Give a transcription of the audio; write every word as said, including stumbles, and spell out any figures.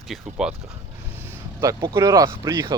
Таких випадках. Так, по кольорах приїхали.